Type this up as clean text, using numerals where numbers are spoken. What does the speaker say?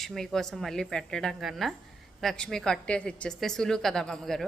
లక్ష్మి కోసం మళ్ళీ పెట్టడం కన్నా లక్ష్మి కట్టేసి ఇచ్చేస్తే సులువు కదా మమ్మగారు.